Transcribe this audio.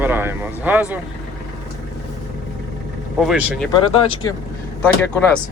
Збираємо з газу. Повишені передачки. Так як у нас